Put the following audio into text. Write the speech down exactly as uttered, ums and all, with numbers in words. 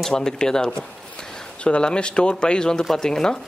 வந்துக்கிட்டே தான் இருக்கும். ஸோ இதெல்லாமே ஸ்டோர் ப்ரைஸ் வந்து பார்த்தீங்கன்னா.